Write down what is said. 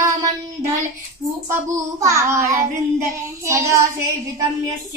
मण्डले भूपभूपालवृन्द सदा सेवितं यस्य।